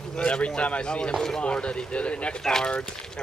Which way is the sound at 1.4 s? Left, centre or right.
Left.